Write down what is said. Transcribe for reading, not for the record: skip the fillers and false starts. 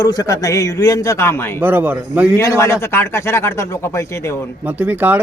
करू शकत नाही, हे युनियनचं काम आहे. बरोबर. मग युनियनवाल्याचं कार्ड कशाला काढतात लोक पैसे देऊन? मग तुम्ही कार्ड.